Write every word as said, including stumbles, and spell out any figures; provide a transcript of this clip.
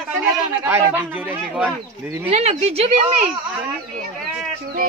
Ay, nag-video din si Kuan. Didi mi. Ila nag-video ba mi?